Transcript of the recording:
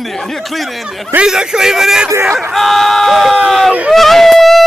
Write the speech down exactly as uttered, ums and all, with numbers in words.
Indian. He a Cleveland Indian. He's a Cleveland Indian. Oh!